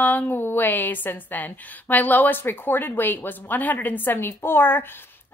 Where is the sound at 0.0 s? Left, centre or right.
Left.